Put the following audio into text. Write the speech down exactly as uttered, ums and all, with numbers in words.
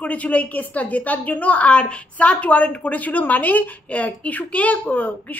করেছিল এই কেসটা জেতার জন্য, আর সার্চ ওয়ারেন্ট করেছিল মানে কিশুকে। কিশু।